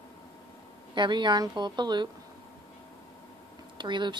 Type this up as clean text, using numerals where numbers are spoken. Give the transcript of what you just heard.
Grab your yarn, pull up a loop, 3 loops.